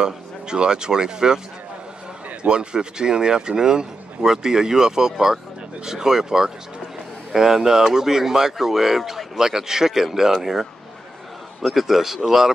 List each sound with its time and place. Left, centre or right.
0.0 s speech: centre
2.4 s speech: right